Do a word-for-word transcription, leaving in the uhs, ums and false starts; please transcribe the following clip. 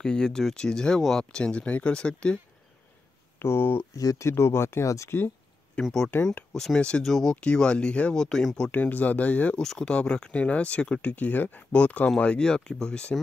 कि ये जो चीज़ है वो आप चेंज नहीं कर सकते। तो ये थी दो बातें आज की इम्पोर्टेंट। उसमें से जो वो की वाली है वो तो इम्पोर्टेंट ज़्यादा ही है, उसको तो आप रखने ना, सिक्योरिटी की है, बहुत काम आएगी आपकी भविष्य में।